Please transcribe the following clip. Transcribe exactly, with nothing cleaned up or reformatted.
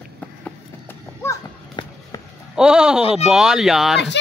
ओह ball यार।